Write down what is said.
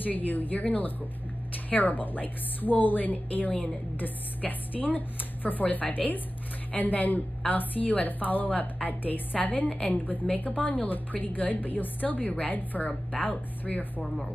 You, you're gonna look terrible, like swollen, alien, disgusting for 4 to 5 days. And then I'll see you at a follow-up at day 7, and with makeup on, you'll look pretty good, but you'll still be red for about 3 or 4 more.